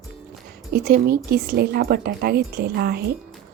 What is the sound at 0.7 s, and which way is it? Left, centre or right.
Speech, right.